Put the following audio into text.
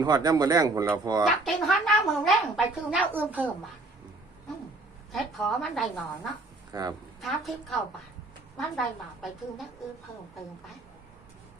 ฮอดยามมื้อแลงพุ่นแล้วพ่อ อยากกินฮอตน้ำมือแรงไปคือแนวอื่นเพิ่มบาท เฮ็ดพอมันได้หน่อยเนาะ ครับ 39 บาท มันได้หน่อยไปคือแนวอื่นเพิ่มเติมไป